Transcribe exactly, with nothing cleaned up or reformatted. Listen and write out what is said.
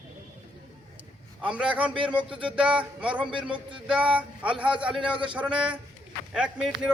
আমরা এখন বীর মুক্তিযোদ্ধা মরহুম বীর মুক্তিযোদ্ধা আলহাজ আলী নেওয়াজের স্মরণে এক মিনিট।